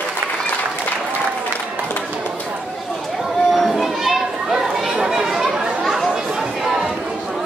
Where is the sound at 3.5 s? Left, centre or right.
Centre.